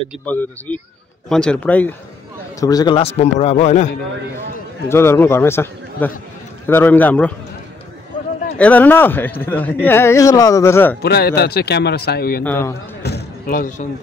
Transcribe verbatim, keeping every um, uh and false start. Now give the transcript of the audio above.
गीत बजाउँदैछ कि मान्छेहरू पुरै थुप्रिसक्यो, लास्ट बम्पर अब होइन। जोजहरू पनि घरमै छ। यता यता रोइम हाम्रो यता हेर्नु न, यसो लजाउँदैछ। पुरा यता चाहिँ क्यामेरा साई उयो नि त, लजाउँछ नि।